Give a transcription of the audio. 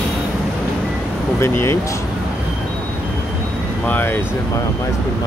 Conveniente, mas é mais por uma.